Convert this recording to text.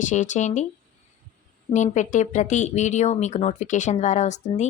Share చేయండి. నేను పెట్టే ప్రతి వీడియో మీకు నోటిఫికేషన్ ద్వారా వస్తుంది.